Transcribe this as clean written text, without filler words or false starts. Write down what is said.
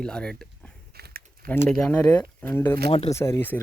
Rate. 2 கிணறு, 2 motor service.